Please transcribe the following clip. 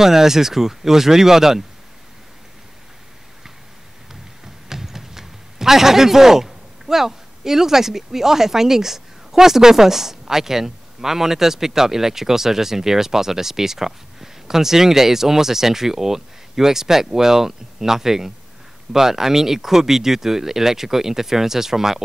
Analysis, crew. It was really well done. I have info! Well, it looks like we all have findings. Who wants to go first? I can. My monitors picked up electrical surges in various parts of the spacecraft. Considering that it's almost a century old, you expect, well, nothing. But, I mean, it could be due to electrical interferences from my